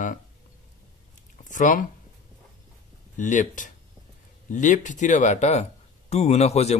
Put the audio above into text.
From left, लेफ्टतिरबाट 2 हुन खोज्यो।